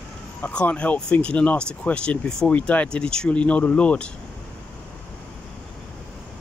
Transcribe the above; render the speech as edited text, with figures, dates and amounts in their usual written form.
I can't help thinking and ask the question, before he died, did he truly know the Lord?